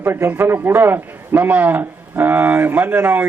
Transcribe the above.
ಕೆಲಸನೂ ಕೂಡ ನಮ್ಮ ಮೊನ್ನೆ ನಾವು.